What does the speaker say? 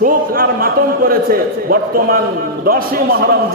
শোক আর মাতম করেছে। বর্তমান 10ই মহরম।